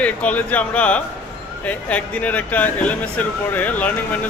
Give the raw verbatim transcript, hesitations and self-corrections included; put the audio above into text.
কলেজে আমরা এ- একদিনের একটা এলএমএস এর উপরে লার্নিং।